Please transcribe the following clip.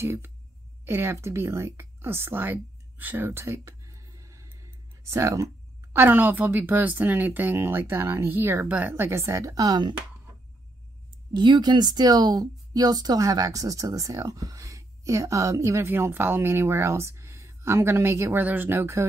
It'd have to be like a slideshow type. So I don't know if I'll be posting anything like that on here, but like I said, you'll still have access to the sale. Yeah, even if you don't follow me anywhere else. I'm going to make it where there's no code.